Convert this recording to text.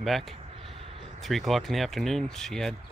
Back 3 o'clock in the afternoon, she had